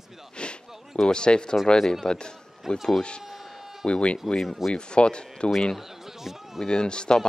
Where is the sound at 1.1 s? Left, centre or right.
Left.